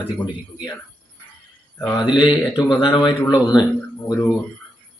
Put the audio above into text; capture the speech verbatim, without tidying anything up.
നടത്തിക്കൊണ്ടിരിക്കുകയാണ്. അതിൽ ഏറ്റവും പ്രധാനമായിട്ടുള്ള ഒന്ന് ഒരു.